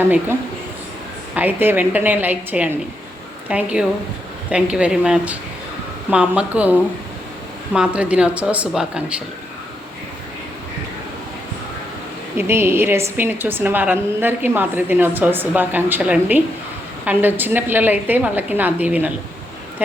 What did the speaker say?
మీకు అయితే వెంటనే లైక్ చేయండి. Thank you, thank you very much. మా అమ్మకు మాతృ దినోత్సవ శుభాకాంక్షలు. ఇది ఈ రెసిపీని చూసిన వారందరికీ మాతృ దినోత్సవ శుభాకాంక్షలు అండి. అండ్ చిన్నపిల్లలు అయితే వాళ్ళకి నా దీవెనలు.